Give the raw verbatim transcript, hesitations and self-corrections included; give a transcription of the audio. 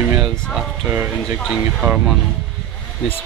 Females after injecting hormone. This.